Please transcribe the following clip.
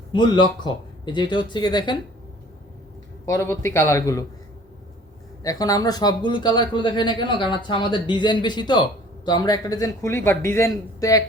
মূল লক্ষ্য। এই যে এটা হচ্ছে কি দেখেন পরবর্তী কালারগুলো। এখন আমরা সবগুলো কালার খুলে দেখাই না কেন, কারণ হচ্ছে আমাদের ডিজাইন বেশি, তো আমরা একটা ডিজাইন খুলি বা ডিজাইন তো এক।